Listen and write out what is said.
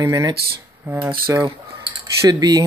Minutes, so should be